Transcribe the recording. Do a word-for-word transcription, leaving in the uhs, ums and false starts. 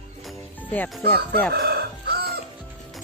แซ่บแซ่บแซ่บ.